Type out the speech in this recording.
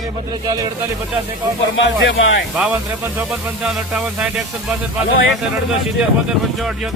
32, 40, 48, 50, 51. ઉપર માલ છે ભાઈ. 52, 53, 54, 55, 58, 60, 61, 62, 65, 65, 68, 70, 72, 75, 78.